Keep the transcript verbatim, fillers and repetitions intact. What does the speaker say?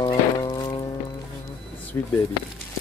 Sweet baby.